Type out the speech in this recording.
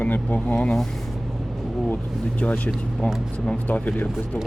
Непогано. От, дитяча, типа, це нам в тафелі якось давали.